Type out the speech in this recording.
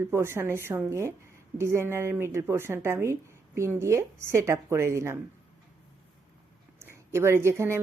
পোর্শনের সঙ্গে ডিজাইনারের মিডল পোর্শনটা আমি পিন দিয়ে সেট আপ করে দিলাম। এবারে যেখানে।